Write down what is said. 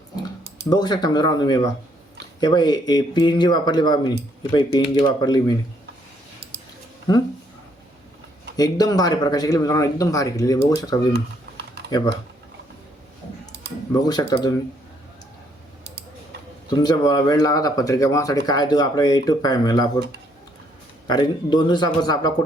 बघू शकता मित्रांनो तुम्ही. बा, हे बाई, PNG वापरली बा मी. हे बाई, PNG वापरली मी. एकदम भारी प्रकाश केली मित्रांनो, एकदम भारी केलेली. बघू शकता तुम्ही. हे बा, बघू शकता तुम्ही. तुमचा वेळ लागत पत्रिका बनवण्यासाठी. काय देऊ आपल्या युट्यूब फॅमिलीला आपण, कारण 2 दिवसापासून आपला कुठं.